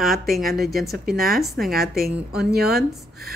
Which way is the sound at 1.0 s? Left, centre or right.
Right.